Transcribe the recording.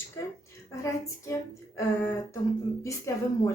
Грецькі, після вимочування.